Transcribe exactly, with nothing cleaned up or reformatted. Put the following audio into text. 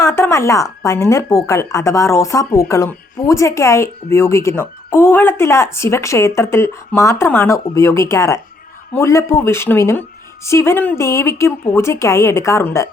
മാത്രമല്ല, പനിനീർ പൂക്കൾ അഥവാ റോസാപ്പൂക്കളും പൂജയ്ക്കായി ഉപയോഗിക്കുന്നു. കൂവളത്തില ശിവക്ഷേത്രത്തിൽ മാത്രമാണ് ഉപയോഗിക്കാറ്. മുല്ലപ്പൂ വിഷ്ണുവിനും ശിവനും ദേവിക്കും പൂജയ്ക്കായി എടുക്കാറുണ്ട്.